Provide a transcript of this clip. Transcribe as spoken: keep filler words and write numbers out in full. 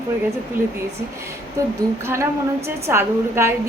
পড়ে গেছে, তুলে দিয়েছি। তো দুখানা মনে হচ্ছে চাদর গায়ে।